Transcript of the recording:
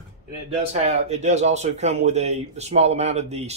And it does also come with a small amount of the